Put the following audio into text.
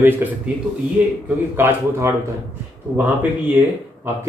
कर सकती है। तो ये क्योंकि कांच बहुत हार्ड होता है तो वहाँ पे भी ये आपके।